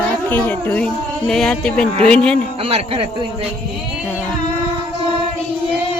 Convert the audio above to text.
રાખી છે ધોઈને ને આરતીબેન ધોઈને હે ને. અમારા ઘરે ધોઈને રાખી. હા.